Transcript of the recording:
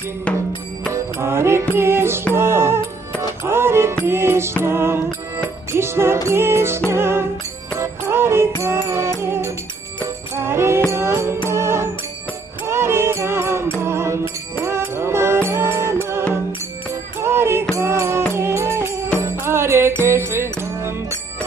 Hare Krishna, Hare Krishna, Krishna Krishna, Hare Hare, Hare Rama, Hare Rama, Rama Rama, Hare Hare. Hare Krishna.